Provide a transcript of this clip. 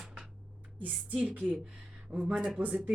І стільки в мене позитиву.